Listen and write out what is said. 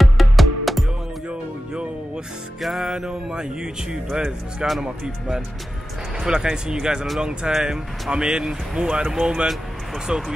Yo, yo, yo, what's going on, my YouTubers? What's going on, my people, man? I feel like I ain't seen you guys in a long time. I'm in Malta at the moment for Soca.